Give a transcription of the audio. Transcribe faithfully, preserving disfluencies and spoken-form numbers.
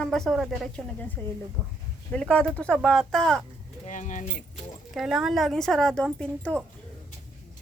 Ang basura, diretso na dyan sa ilog. Oh. Delikado to sa bata. Kaya nga ni po. Kailangan laging sarado ang pinto.